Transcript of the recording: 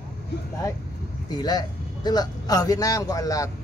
Đấy, tỷ lệ tức là ở Việt Nam gọi là.